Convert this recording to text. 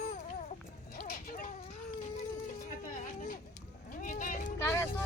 काय?